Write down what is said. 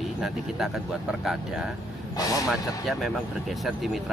Nanti kita akan buat perkada bahwa macetnya memang bergeser di Mitra